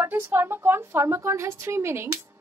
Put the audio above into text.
What is pharmakon? Pharmakon has three meanings.